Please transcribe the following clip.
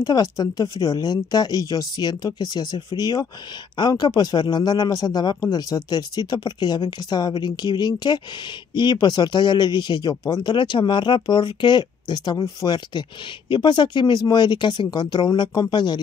Bastante friolenta y yo siento que sí hace frío, aunque pues Fernanda nada más andaba con el suétercito porque ya ven que estaba brinque y brinque, y pues ahorita ya le dije yo, ponte la chamarra porque está muy fuerte. Y pues aquí mismo Erika se encontró una compañerita.